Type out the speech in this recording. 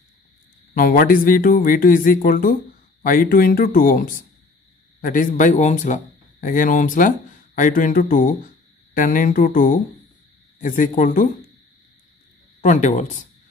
Now what is V2? V2 is equal to I2 into 2 ohms. That is by Ohm's law. Again Ohm's law, I2 into 2, 10 into 2 is equal to 20 volts.